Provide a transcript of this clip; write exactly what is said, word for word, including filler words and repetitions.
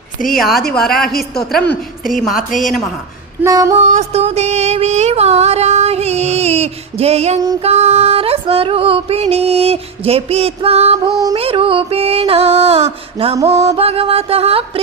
శ్రీ ఆదివారాహి స్తోత్రం. శ్రీ మాత్రే నమః. నమోస్తు దేవి వారాహి జయంకార స్వరూపిణి జపిత్వా భూమి రూపేణ నమో భగవతః.